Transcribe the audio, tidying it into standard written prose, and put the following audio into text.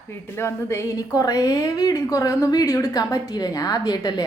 വീട്ടിൽ വന്ന് ദേ ഇനി കുറേ ഒന്നും വീഡിയോ എടുക്കാൻ പറ്റിയില്ല, ഞാൻ ആദ്യമായിട്ടല്ലേ.